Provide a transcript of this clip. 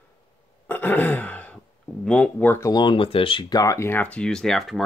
Won't work alone with this. You have to use the aftermarket.